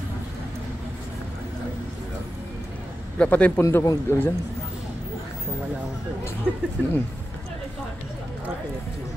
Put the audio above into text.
Wala pa tayong pundo pang ano dyan. So, wala ako.